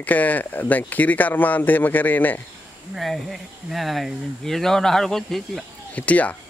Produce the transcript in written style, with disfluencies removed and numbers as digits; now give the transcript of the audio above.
එක දැන් කිරි කර්මාන්ත එහෙම කරේ නෑ. නෑ නෑ, ඉතින් කිරි දෝන හරකුත් හිටියා. හිටියා.